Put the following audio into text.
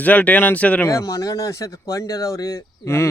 Result ಏನು ಅನ್ಸಿದ್ರಿ ನಿಮ್ಗೆ? ಮನ್ಗಂಡ ಅನ್ಸತ್ ಕೊಂಡಿ ಅದಾವ್ರಿ.